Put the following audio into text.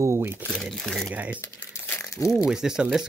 Kit in here, guys. Ooh, is this a list